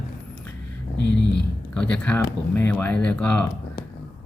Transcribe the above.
นี่เขาจะคาบผมแม่ไว้แล้วก็